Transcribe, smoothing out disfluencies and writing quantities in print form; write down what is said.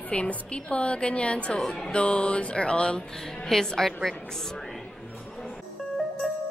Famous people, ganyan. So those are all his artworks.